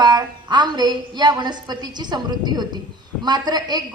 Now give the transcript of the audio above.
आमरे या वनस्पतीची समृद्धी होती. मात्र एक.